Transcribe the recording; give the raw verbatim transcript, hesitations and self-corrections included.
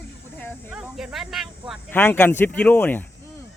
เขียนว่านั่งกอด ห่างกันสิบกิโลเนี่ย อืม